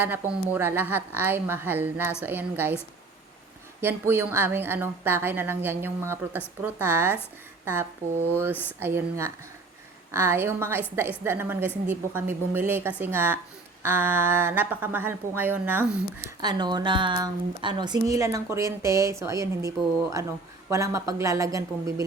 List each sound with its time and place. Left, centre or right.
0.0 s a woman's voice: centre
3.8 s a woman's voice: centre